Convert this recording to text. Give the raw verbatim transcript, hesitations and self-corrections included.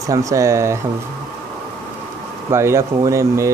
भाई का फ़ोन है।